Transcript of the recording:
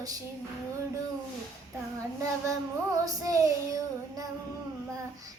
శివుడు తాండవము సేయునమ్మ.